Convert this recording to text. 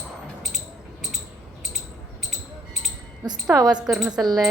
नुसतं आवाज करणं चाललंय.